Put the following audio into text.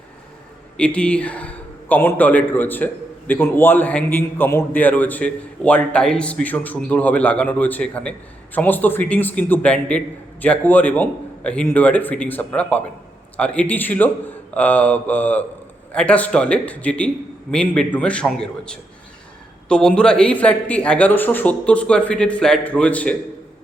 এটি common toilet রয়েছে। দেখুন, wall hanging commode দেওয়া রয়েছে, ওয়াল টাইলস ভীষণ সুন্দরভাবে লাগানো রয়েছে এখানে। সমস্ত ফিটিংস কিন্তু ব্র্যান্ডেড, জ্যাকুয়ার এবং হিন্ডওয়্যারের ফিটিংস আপনারা পাবেন। আর এটি ছিল অ্যাটাচ টয়লেট, যেটি মেন বেডরুমের সঙ্গে রয়েছে। তো বন্ধুরা, এই ফ্ল্যাটটি 1170 স্কোয়ার ফিটের ফ্ল্যাট রয়েছে।